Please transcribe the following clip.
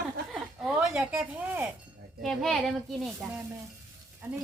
โอ้ยอย่าแก้แพ้ แก้แพ้ได้เมื่อกี้นี่กะ แม่แม่อันนี้